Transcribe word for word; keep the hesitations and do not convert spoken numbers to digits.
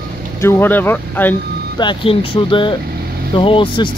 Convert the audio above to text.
do whatever, and back into the, the whole system.